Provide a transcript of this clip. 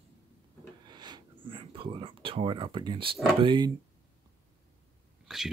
And pull it up tight up against the bead, because you